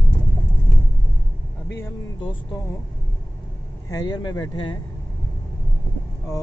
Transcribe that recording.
अभी हम दोस्तों हैरियर में बैठे हैं।